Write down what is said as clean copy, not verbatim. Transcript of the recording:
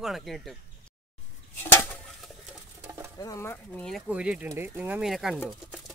ഉണക്കി കിട്ടും. അപ്പോൾ നമ്മ മീനെ കോരിയിട്ടുണ്ട്. നിങ്ങൾ മീനെ കണ്ടോ?